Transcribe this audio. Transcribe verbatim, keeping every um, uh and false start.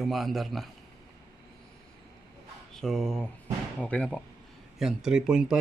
Umaandar na. So, okay na po. Yan, three point five.